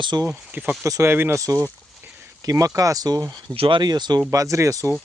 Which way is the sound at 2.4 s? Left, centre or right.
Right.